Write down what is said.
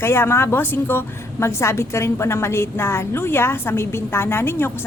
Kaya mga bossing ko, magsabit ka rin po ng maliit na luya sa may bintana ninyo kung